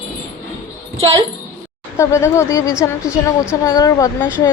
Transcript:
চল। তারপরে দেখো ওদিকে বিছানা টিছানা গোছানো হয়ে গেল, বদমাইশ হয়ে।